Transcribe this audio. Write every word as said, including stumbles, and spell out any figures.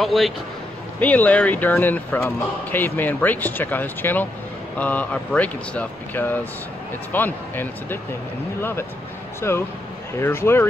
Salt Lake. Me and Larry Durnin from Caveman Breaks, check out his channel, uh, are breaking stuff because it's fun and it's addicting and we love it. So here's Larry.